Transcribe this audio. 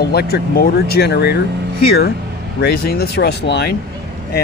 Electric motor generator here, raising the thrust line.